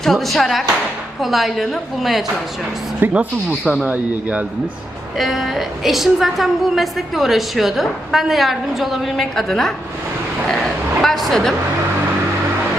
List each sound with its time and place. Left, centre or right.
0.0 s a woman's voice: centre
3.0 s speech: right
3.6 s a woman's voice: centre
3.8 s a man's voice: centre
5.1 s a woman's voice: centre
10.5 s a sound: centre